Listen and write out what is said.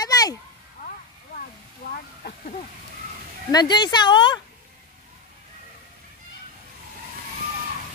Bye-bye. Nandiyan isa, oh.